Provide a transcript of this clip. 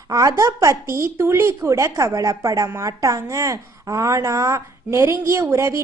அதை பத்தி துளி கூட கவலைப்பட மாட்டாங்க. ஆனா நெருங்கிய உறவினர்.